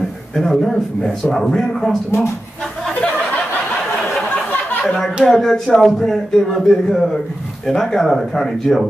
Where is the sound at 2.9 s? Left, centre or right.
Centre.